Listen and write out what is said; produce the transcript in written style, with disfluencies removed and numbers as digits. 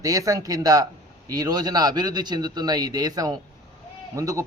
దేశం కింద ఈ రోజున అభివృద్ధి చెందుతున్న ఈ దేశం ముందుకు.